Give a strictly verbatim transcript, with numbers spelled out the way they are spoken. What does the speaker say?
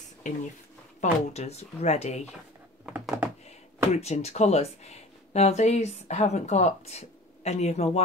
in your folders ready, grouped into colours. Now these haven't got any of my